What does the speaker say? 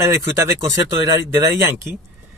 A disfrutar del concierto de Daddy Yankee.